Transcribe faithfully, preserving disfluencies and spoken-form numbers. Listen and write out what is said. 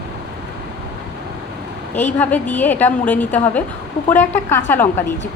এইভাবে দিয়ে এটা মুড়ে নিতে হবে। উপরে একটা কাঁচা লঙ্কা দিয়েছি।